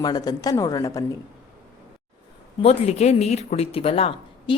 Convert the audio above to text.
ಮಾಡೋದಂತ ನೋಡೋಣ ಬನ್ನಿ. ಮೊದಲಿಗೆ ನೀರು ಕುಡಿತೀವಲ್ಲ, ಈ